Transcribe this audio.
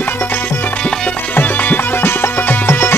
(no speech)